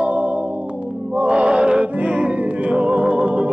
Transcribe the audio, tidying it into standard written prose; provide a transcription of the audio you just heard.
Un martirio.